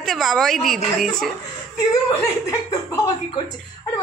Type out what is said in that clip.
বাবাই দিয়ে দিয়েছে। দিদি বলে দেখ তোর বাবা কি করছে। আরে।